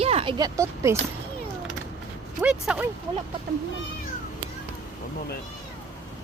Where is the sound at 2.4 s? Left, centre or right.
Centre.